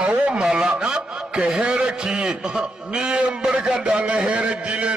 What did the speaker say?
O maa la ka hɛrɛ k'i ye, n'i ye n barika da n ka hɛrɛ dilen.